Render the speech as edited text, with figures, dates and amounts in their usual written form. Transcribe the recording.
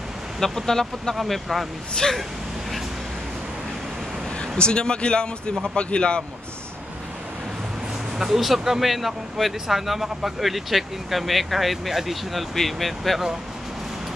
Lapot na lapot na kami, promise. Gusto niya maghilamos, di makapaghilamos. Nakiusap kami na kung pwede sana makapag early check-in kami kahit may additional payment. Pero